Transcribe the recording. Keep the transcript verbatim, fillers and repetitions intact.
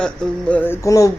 কোনো।